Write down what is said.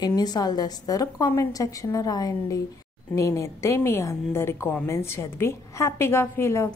ఎన్నిసార్లు తెస్తారో కామెంట్ సెక్షన్లో రాయండి. నేనైతే మీ అందరి కామెంట్స్ చదివి హ్యాపీగా ఫీల్ అవుతాను.